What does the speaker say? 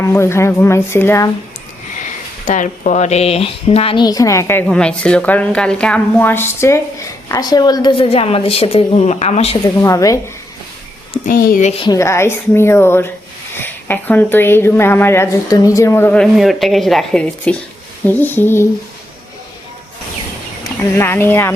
আম্মু এখানে ঘুমাইছিলাম, তারপরে নানি এখানে একাই ঘুমাইছিল, কারণ কালকে আম্মু আসছে, আসে বলতেছে যে আমাদের সাথে আমার সাথে ঘুমাবে। এই দেখেন গাইস মিরর, এখন তো এই রুমে আমার রাজত্ব, নিজের মতো করে মিররটাকে রাখে দিচ্ছি। হি হি। আর নানি।